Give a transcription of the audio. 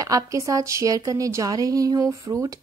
आपके साथ शेयर करने जा रही हूँ फ्रूट।